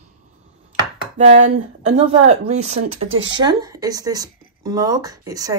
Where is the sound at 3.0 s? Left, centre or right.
Right.